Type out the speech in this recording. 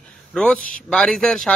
রোজ বারিশের।